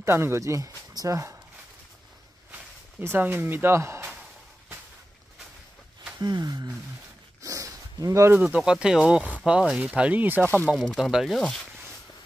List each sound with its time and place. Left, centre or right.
0.0 s speech: right
3.0 s speech: right
6.1 s speech: right
7.4 s a sound: right
8.4 s speech: centre
10.4 s speech: centre
10.8 s speech: centre
11.1 s speech: centre
11.3 s speech: centre